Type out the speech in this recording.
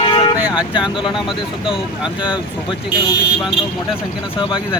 दिसत नाही. आजच्या आंदोलनामध्ये सुद्धा आमच्या सोबतचे काही ओबीसी बांधव मोठ्या संख्येनं सहभागी झाले.